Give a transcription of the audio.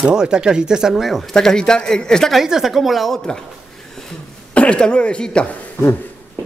No, esta casita está nueva. Esta casita está como la otra. Está nuevecita.